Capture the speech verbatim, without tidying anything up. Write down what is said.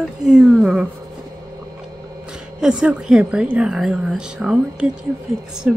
Love you. It's okay about your eyelash. I'll get you fixed.